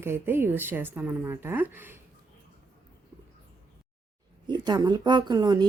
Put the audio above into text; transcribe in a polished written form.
అయితే యూజ్ చేస్తామన్నమాట. ఈ తమలపాకులోని